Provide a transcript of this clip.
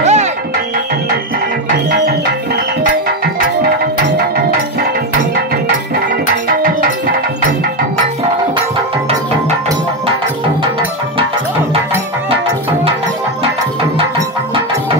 (no speech)